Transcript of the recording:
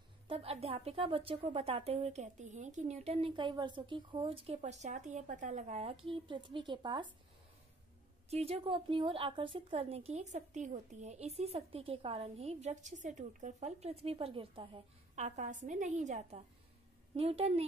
तब अध्यापिका बच्चों को बताते हुए कहती हैं कि न्यूटन ने कई वर्षों की खोज के पश्चात यह पता लगाया कि पृथ्वी के पास चीजों को अपनी ओर आकर्षित करने की एक शक्ति होती है। इसी शक्ति के कारण ही वृक्ष से टूटकर फल पृथ्वी पर गिरता है, आकाश में नहीं जाता। न्यूटन ने।